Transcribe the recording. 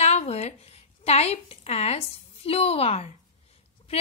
Flower typed as flower.